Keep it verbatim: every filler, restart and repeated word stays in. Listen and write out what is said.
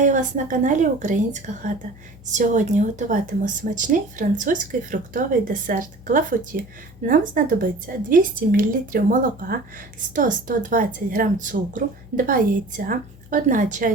Вас на каналі Українська хата. Сьогодні готуватиму смачний французький фруктовий десерт клафуті. Нам знадобиться двісті мілілітрів молока, сто-сто двадцять грамів цукру, два яйця, одна чайна.